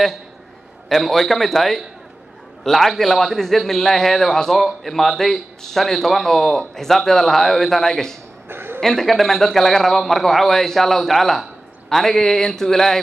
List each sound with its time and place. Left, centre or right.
0.8 s a man's voice: centre
8.5 s a sound: right
8.8 s a man's voice: centre